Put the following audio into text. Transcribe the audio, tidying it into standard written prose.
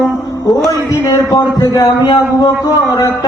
ওই দিনের পর থেকে আমি আবু বকর একটা।